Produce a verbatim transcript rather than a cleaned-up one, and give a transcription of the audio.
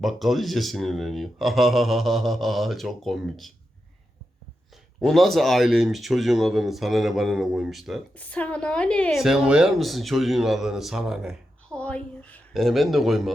Bakkal iyice sinirleniyor. Çok komik. O nasıl aileymiş, çocuğun adını sana ne bana ne koymuşlar. Sana ne? Sen koyar mısın çocuğun adını sana ne? Hayır. E, ben de koymam.